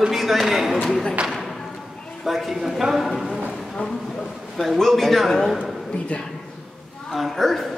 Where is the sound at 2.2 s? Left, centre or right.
Centre.